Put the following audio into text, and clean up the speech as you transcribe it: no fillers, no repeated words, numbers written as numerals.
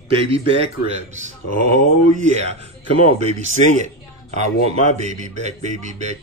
Baby back ribs. Oh yeah. Come on, baby, sing it. I want my baby back, baby back.